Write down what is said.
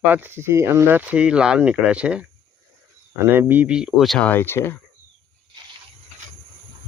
પાછી અંદરથી લાલ નીકળે છે અને બી બી ઓછા હોય છે.